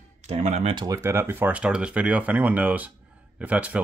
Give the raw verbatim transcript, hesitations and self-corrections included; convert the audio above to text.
Damn it, I meant to look that up before I started this video. If anyone knows if that's